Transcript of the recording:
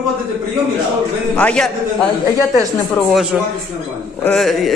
Проводити прийом, якщо ви не А я теж не проводжу. Спілкуватись нормально.